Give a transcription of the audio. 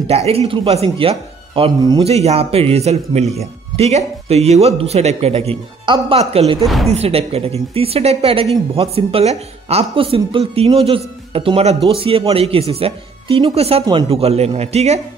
Directly through passing किया और मुझे यहाँ पे रिजल्ट मिल गया, ठीक है। तो ये हुआ दूसरे टाइप का अटैकिंग। अब बात कर लेते हैं तीसरे टाइप का अटैकिंग। तीसरे टाइप का अटैकिंग बहुत सिंपल है। आपको सिंपल तीनों जो तुम्हारा 2 CF और 1 SS है, तीनों के साथ 1-2 कर लेना है, ठीक है।